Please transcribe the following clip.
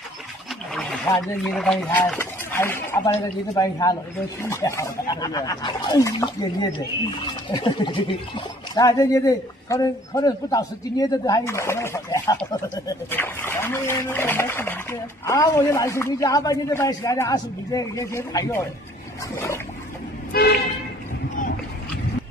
你看这捏着摆一摊，还把那个捏着摆一摊了，一个取消了，也捏着。那这捏着可能不到10斤捏着都还有那么的。啊，我就来是你家把捏着摆下的20斤，这也太有了。